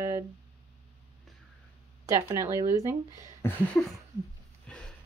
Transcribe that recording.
Definitely losing.